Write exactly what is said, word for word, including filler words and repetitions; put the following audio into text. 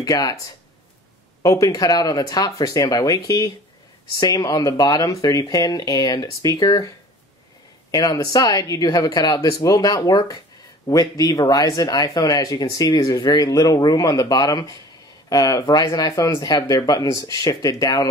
We've got open cutout on the top for standby wait key, same on the bottom, thirty pin and speaker. And on the side, you do have a cutout. This will not work with the Verizon iPhone, as you can see, because there's very little room on the bottom. Uh, Verizon iPhones have their buttons shifted down.